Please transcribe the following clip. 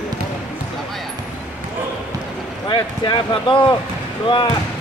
Wait, siap, 1, 2.